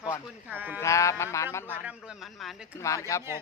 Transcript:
ขอบคุณค่ะ ขอบคุณครับ มันๆ ร่ำรวย ร่ำรวย หมานๆ เด้อ หมานๆ ครับผม